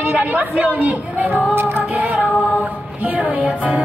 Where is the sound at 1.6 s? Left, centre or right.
Right.